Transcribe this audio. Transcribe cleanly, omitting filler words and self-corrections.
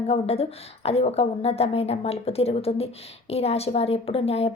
ఉండదు. అది ఒక ఉన్నతమైన మలుపు తిరుగుతుంది. ఈ రాశి వారు ఎప్పుడూ న్యాయ.